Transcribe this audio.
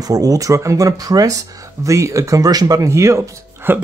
Ultra. I'm gonna press the conversion button here. Oops.